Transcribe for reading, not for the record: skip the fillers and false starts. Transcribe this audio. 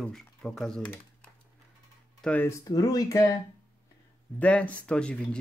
Już pokazuję. To jest Ruike D190.